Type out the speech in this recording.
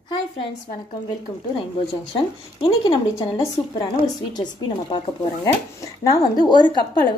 Hi friends, வணக்கம். Welcome to Rainbow Junction. இன்றைக்கி நம்முடைய சேனலில் சூப்பரான ஒரு ஸ்வீட் ரெசிபி நம்ம பார்க்க போகிறோங்க. நான் வந்து ஒரு கப் அளவுக்கு